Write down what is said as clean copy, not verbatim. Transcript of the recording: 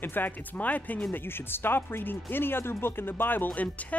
In fact, it's my opinion that you should stop reading any other book in the Bible until